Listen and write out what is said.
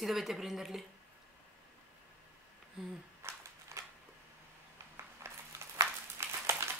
Dovete prenderli.